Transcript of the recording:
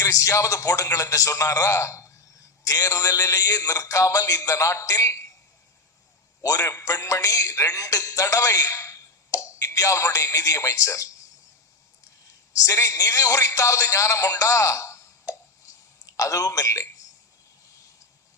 அரிசியாவது போடுங்கள் என்று சொன்னாரா? தேர்தலிலேயே நிற்காமல் இந்த நாட்டில் ஒரு பெண்மணி 2 தடவை இந்தியாவினுடைய நிதியமைச்சர். சரி, நிதி குறித்தாவது ஞானம் உண்டா? அதுவும் இல்லை.